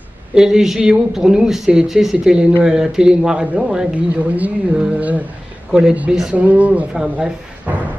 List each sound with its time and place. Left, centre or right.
0.3 s speech: centre